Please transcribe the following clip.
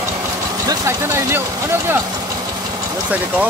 Nước sạch thế này liệu có nước chưa? Nước sạch thì có.